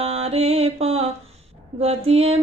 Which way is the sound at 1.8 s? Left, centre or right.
Right.